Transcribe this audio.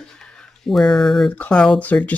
where the clouds are just